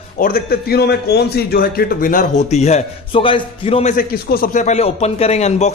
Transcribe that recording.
और देखते हैं तीनों में कौन सी जो है किट विनर होती है। सो गाइस तीनों में से किसको सबसे पहले ओपन करेंगे, अनबॉक्स।